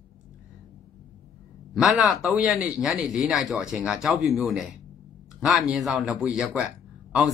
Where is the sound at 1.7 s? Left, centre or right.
Centre.